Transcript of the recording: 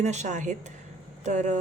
अशा आहेत. तर.